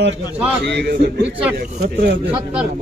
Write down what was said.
60, 61, 70।